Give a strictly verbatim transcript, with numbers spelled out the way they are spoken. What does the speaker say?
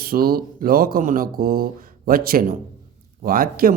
లోకమునకు వచ్చెను. వాక్యము.